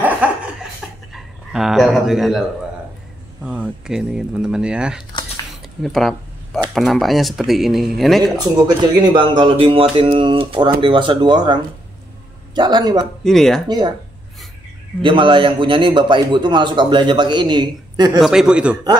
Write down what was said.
Nah, ya, alhamdulillah, Pak. Oke, ini teman-teman ya. Ini penampakannya seperti ini. Ini sungguh kecil gini, Bang, kalau dimuatin orang dewasa dua orang jalan nih, Bang. Ini ya? Iya. Dia malah yang punya nih bapak ibu tuh malah suka belanja pakai ini. Bapak ibu itu?